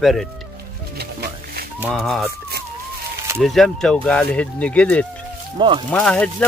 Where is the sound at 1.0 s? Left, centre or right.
Right.